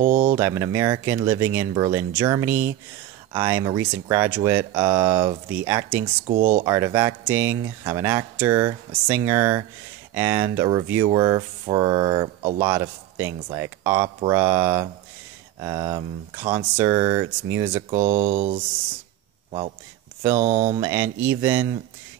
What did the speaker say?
Old. I'm an American living in Berlin, Germany. I'm a recent graduate of the acting school, Art of Acting. I'm an actor, a singer, and a reviewer for a lot of things like opera, concerts, musicals, well, film, and even